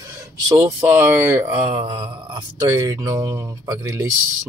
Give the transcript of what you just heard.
So far, after nung pag-release.